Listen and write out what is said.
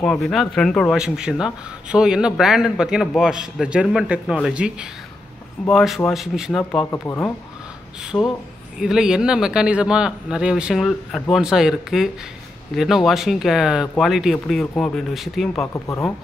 அப்படின்னா அது ஃப்ரண்டோட washing machine தான். ஸோ என்ன பிராண்டுன்னு பார்த்தீங்கன்னா Bosch, the German technology Bosch washing machine தான் பார்க்க போகிறோம். ஸோ இதில் என்ன மெக்கானிசமாக நிறைய விஷயங்கள் அட்வான்ஸாக இருக்குது, இது என்ன வாஷிங் குவாலிட்டி எப்படி இருக்கும் அப்படின்ற விஷயத்தையும் பார்க்க போகிறோம்.